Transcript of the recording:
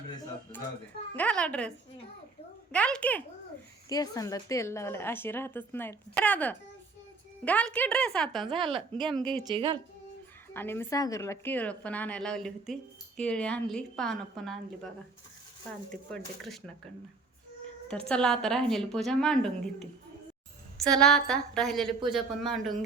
Dress आपलं जाऊ दे. घाला ड्रेस, घाल के. केसांना तेल लावलं, अशी राहतच नाही. राधा, घाल की ड्रेस. आता झालं, गेम घ्यायची, घाल. आणि मी सागरला केळं पण आणायला लावली होती, केळी आणली, पानं पण आणली. बघा, पान ते पडले कृष्णाकडनं. तर चला, आता राहिलेली पूजा मांडून घेते. चला, आता राहिलेली पूजा पण मांडून.